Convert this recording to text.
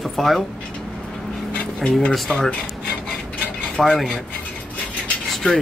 The file, and you're going to start filing it straight.